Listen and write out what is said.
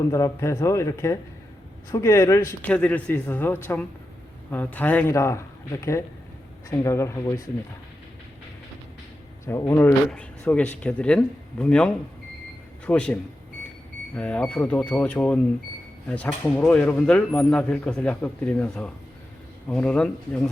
여러분들 앞에서 이렇게 소개를 시켜드릴 수 있어서 참 다행이라 이렇게 생각을 하고 있습니다. 자, 오늘 소개시켜드린 무명 소심, 앞으로도 더 좋은 작품으로 여러분들 만나 뵐 것을 약속드리면서 오늘은 영상.